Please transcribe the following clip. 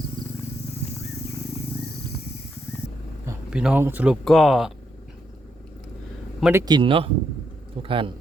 พี่น้องสรุปก็ ไม่ได้กินเนาะ ทุกท่าน